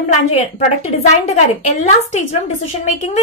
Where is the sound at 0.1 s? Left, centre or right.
Left.